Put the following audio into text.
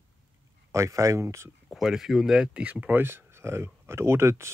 I found quite a few in there, decent price. So I'd ordered